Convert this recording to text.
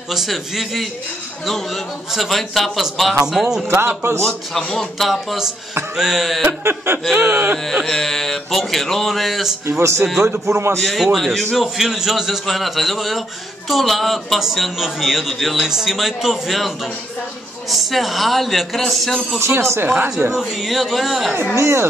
Você vive, não, você vai em Tapas Bar, Ramon Tapas, outro, Ramon Tapas, Boquerones. E você doido por umas folhas. E o meu filho de 11 anos correndo atrás. Eu tô lá passeando no vinhedo dele lá em cima e tô vendo serralha crescendo por toda parte no vinhedo, é. É mesmo?